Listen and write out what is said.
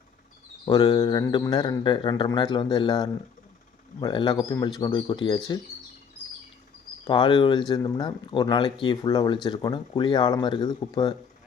ஒரு 2 மணி நேரம், 2.5 மணி நேரத்தில் வந்து எல்லா குப்பையும் வலிச்சு கொண்டு போய் கொட்டியாச்சு. இப்போ ஆள் வலிச்சிருந்தோம்னா ஒரு நாளைக்கு ஃபுல்லாக வலிச்சிருக்கணும். குழி ஆழமாக இருக்குது, குப்பை.